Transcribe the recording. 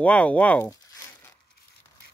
Wow, wow.